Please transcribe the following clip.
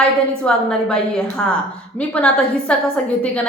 कायद्यानेच वागणारी बाई आहे. हा, मी पण आता हिस्सा कसा घेते का नाही.